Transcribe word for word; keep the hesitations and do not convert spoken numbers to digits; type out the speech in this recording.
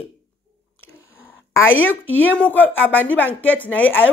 Aye ye moko abandi baenquête na ye, aye.